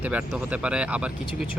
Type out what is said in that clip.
ব্যর্থ হতে পারে। আবার কিছু কিছু।